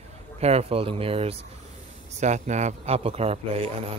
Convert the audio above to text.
Power folding mirrors, sat nav, Apple CarPlay and